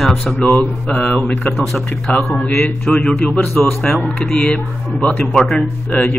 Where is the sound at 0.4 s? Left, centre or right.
Left.